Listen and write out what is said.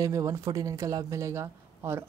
में 149 का लाभ मिलेगा और।